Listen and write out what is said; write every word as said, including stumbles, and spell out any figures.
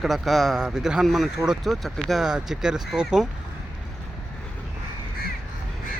ఇక్కడ ఒక విగ్రహాన్ని మనం చూడొచ్చు, చక్కగా చెక్కారు స్తూపం.